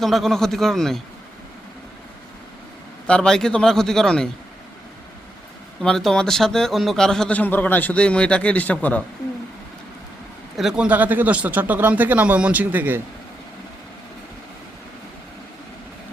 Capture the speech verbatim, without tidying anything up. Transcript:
তোমরা কোনো ক্ষতি করো নি? তার বাইকে তোমরা ক্ষতি করো নি? মানে তোমাদের সাথে অন্য কারোর সাথে সম্পর্ক নাই, শুধু এই মেয়েটাকে ডিস্টার্ব করো। এটা কোন জায়গা থেকে দোস্ত? চট্টগ্রাম থেকে না ময়মনসিংহ থেকে?